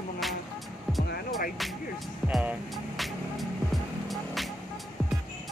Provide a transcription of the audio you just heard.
Mga ano, riding gears. Oo.